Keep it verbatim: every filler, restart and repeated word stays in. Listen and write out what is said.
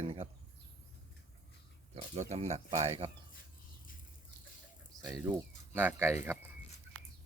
ครับ เจาะลดน้ำหนักปลายครับ ใส่ลูกหน้าไก่ครับ